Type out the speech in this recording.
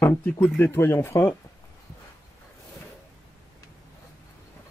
Un petit coup de nettoyant frein.